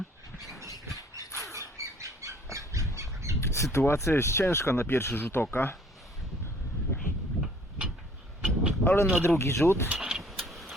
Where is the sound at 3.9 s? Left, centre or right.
Left.